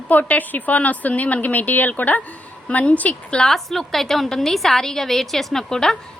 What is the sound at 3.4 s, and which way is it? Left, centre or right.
A woman's voice, centre.